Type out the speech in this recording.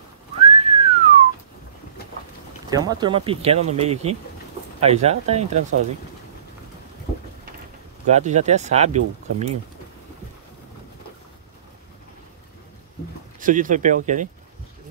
Tem uma turma pequena no meio aqui. Aí já tá entrando sozinho. O gado já até sabe o caminho. Seu Dito foi pegar o que ali?